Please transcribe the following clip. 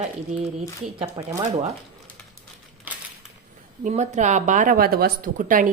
ಇದೇ ರೀತಿ ಚಪ್ಪಟೆ ಮಾಡುವ. ನಿಮ್ಮ ಹತ್ರ ಆ ಭಾರವಾದ ವಸ್ತು ಕುಟಾಣಿ.